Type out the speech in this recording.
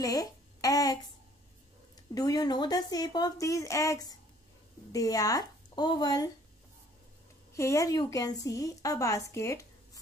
Lay eggs. Do you know the shape of these eggs? They are oval. Here you can see a basket.